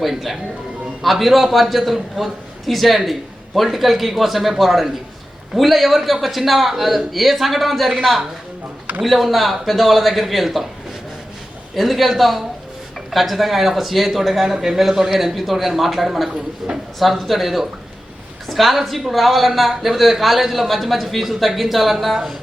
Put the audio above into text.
ఇంట్లో ఆ బీరువా పంచాయతీలు తీసేయండి, పొలిటికల్ కీ కోసమే పోరాడండి. ఊళ్ళో ఎవరికి ఒక చిన్న ఏ సంఘటన జరిగినా ఊళ్ళో ఉన్న పెద్దవాళ్ళ దగ్గరికి వెళ్తాం. ఎందుకు వెళ్తాం? ఖచ్చితంగా ఆయన ఒక సిఐ తోటి కానీ, ఒక ఎమ్మెల్యే తోటి కానీ, ఎంపీ తోటి కానీ మాట్లాడి మనకు సర్దుతాడు. ఏదో స్కాలర్షిప్లు రావాలన్నా, లేకపోతే కాలేజీలో మంచి మంచి ఫీజులు తగ్గించాలన్నా.